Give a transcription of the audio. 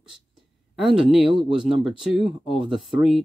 And Neil was number 2 of the 3.